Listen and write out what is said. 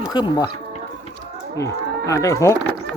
คึมบ่ นี่ได้หก